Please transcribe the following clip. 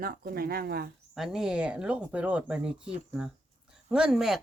เนาะคุณแม่นางว่า อันนี้ลงไปโรดบัดนี้คลิปนะเงินแม่